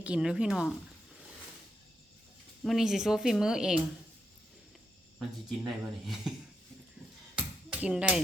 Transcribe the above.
กินเลยพี่น้อง มื้อนี้สิโชว์ฝีมือเอง มันสิกินได้ป่ะนี่ กินได้